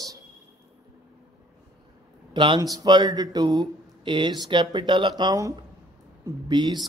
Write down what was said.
Transferred to A's capital account, B's.